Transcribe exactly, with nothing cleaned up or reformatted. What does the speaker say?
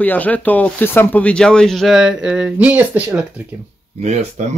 Kojarzę, to ty sam powiedziałeś, że nie jesteś elektrykiem. Nie jestem.